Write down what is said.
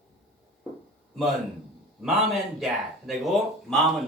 Mom and dad. 그리고 mom은.